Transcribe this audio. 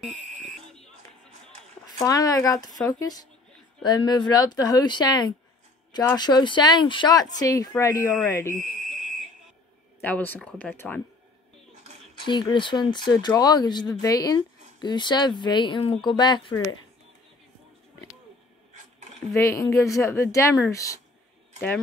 Finally, I got the focus. Let me move it up to Hosang. Josh Hosang shot safe ready already. That wasn't quite that time. Zegras wins the draw, gives the Vaitin. Gusev, Vaitin will go back for it. Vaitin gives up the Demers.